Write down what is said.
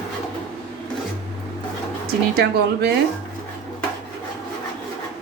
চিনিটা গলবে।